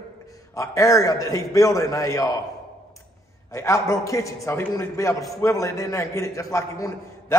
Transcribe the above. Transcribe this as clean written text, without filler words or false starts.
area that he's building a outdoor kitchen. So he wanted to be able to swivel it in there and get it just like he wanted.